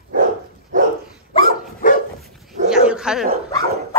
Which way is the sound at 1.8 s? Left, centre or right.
Left.